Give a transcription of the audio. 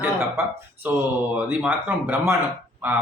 తప్ప. సో అది మాత్రం బ్రహ్మాండం.